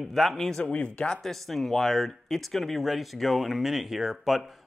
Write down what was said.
That means that we've got this thing wired. It's going to be ready to go in a minute here, but